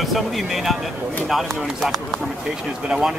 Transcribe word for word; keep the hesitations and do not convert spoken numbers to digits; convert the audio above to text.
Some of you may not, may not have known exactly what fermentation is, but I wanted